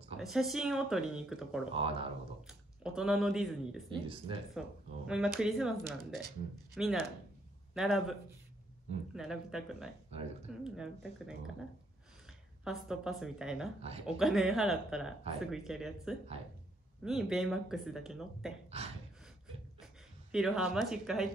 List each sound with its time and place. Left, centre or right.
0.2 s speech: centre
1.7 s speech: centre
2.4 s speech: centre
3.9 s speech: centre
4.6 s speech: centre
12.6 s speech: centre
13.7 s speech: right
14.0 s speech: centre
20.2 s speech: centre